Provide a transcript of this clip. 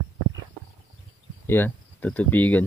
Yan, tutubigan.